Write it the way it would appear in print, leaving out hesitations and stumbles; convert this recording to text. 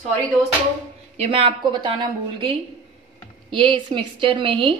Sorry दोस्तों, ये मैं आपको बताना भूल गई, ये इस मिक्सचर में ही।